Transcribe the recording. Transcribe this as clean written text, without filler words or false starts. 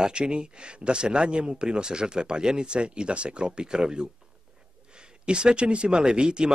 Načini da se na njemu prinose žrtve paljenice i da se kropi krvlju. I svećenicima Levitima.